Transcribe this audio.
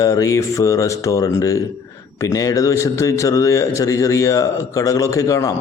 Reef restaurant, പിന്നെ ഇടതുവശത്ത് ചെറിയ ചെറിയ ചെറിയ കടകളൊക്കെ കാണാം.